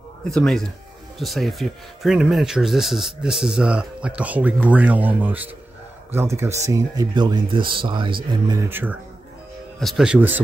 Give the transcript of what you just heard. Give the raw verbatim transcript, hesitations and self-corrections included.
It's amazing. Just say if you if you're into miniatures, this is this is uh, like the holy grail almost. Because I don't think I've seen a building this size in miniature, especially with.